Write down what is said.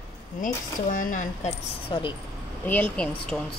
Next one uncut, sorry, real gem stones.